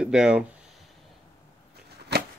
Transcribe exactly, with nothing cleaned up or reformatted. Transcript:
Down.